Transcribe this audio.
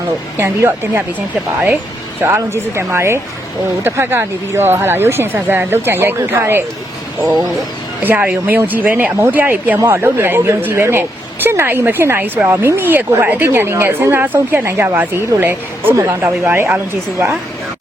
လို့ပြန်ပြီးတော့တင်ပြပေးခြင်းဖြစ်ပါတယ်ဆိုတော့အားလုံးကျေးဇူးတင်ပါတယ်ဟိုတစ်ဖက်ကနေပြီးတော့ဟာလာရုပ်ရှင်ဆန်ဆန်လုပ်ကြံရိုက်ကူးထားတဲ့ဟိုအရာတွေကိုမယုံကြည်ဘဲနဲ့အမုန်းတရားတွေပြန်မောအောင်လုပ်နေရတယ်မယုံကြည်ဘဲနဲ့ဖြစ်နိုင်မဖြစ်နိုင်ဆိုတော့မိမိရဲ့ကိုယ်ပိုင်အသိဉာဏ်လေးနဲ့စဉ်းစားဆုံးဖြတ်နိုင်ကြပါစေလို့လည်းဆုမွန်ကောင်းတောင်းပေးပါတယ်အားလုံးကျေးဇူးပါ။